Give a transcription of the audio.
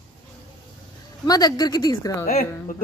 మా దగ్గరికి తీసుకురావద్దు.